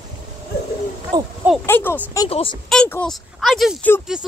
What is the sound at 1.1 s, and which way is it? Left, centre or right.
Speech, centre.